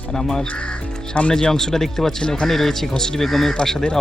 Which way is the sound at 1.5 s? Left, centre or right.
Centre.